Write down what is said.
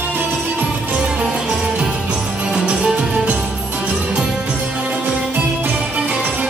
(no speech)